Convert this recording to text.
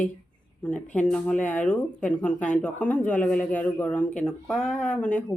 মানে ফেন নহ'লে আৰু ফেনখন কাৰেণ্টটো অকণমান যোৱাৰ লগে লগে আৰু গৰম কেনেকুৱা মানে।